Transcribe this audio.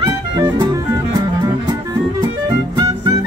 (no speech)